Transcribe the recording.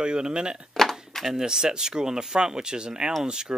You in a minute. And this set screw on the front, which is an Allen screw.